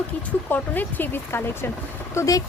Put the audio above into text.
কিছু কটনের three piece collection. তো দেখি।